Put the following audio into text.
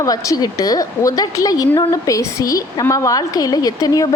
வச்சுக்கிட்டு உதட்டில் இன்னொன்று பேசி நம்ம வாழ்க்கையில் எத்தனையோ.